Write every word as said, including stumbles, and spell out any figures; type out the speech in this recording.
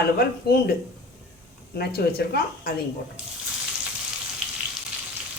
நாலு பல் பூண்டு நச்சு வச்சுருக்கோம், அதையும் போட்டுருவோம்.